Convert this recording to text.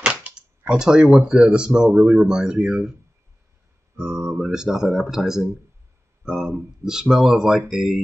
I'll tell you what the smell really reminds me of, and it's not that appetizing. The smell of like a